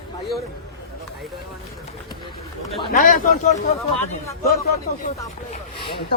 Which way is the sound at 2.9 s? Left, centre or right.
Left.